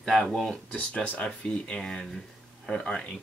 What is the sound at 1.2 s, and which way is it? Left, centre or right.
Speech, centre.